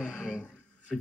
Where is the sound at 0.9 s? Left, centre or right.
Centre.